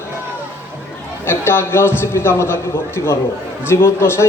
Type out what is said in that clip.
একটা আজ্ঞা হচ্ছে পিতামাতাকে ভক্তি করো, জীবদ্দশায়।